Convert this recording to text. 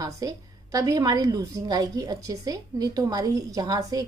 से, तभी हमारी लूजिंग आएगी अच्छे से, नहीं तो हमारी यहाँ से।